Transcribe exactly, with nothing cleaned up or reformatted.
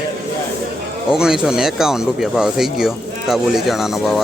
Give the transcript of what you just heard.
ઓગણીસો ને એકાવન રૂપિયા ભાવ થઈ ગયો કાબુલી ચણાનો ભાવ.